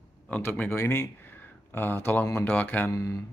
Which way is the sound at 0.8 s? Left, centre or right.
Left.